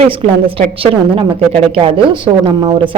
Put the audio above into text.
அந்த ஸ்ட்ரக்சர் வந்து நமக்கு கிடைக்காது. ஸோ நம்ம ஒரு